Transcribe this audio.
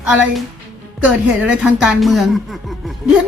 อะไร เกิดเหตุอะไรทางการเมือง ดิฉัน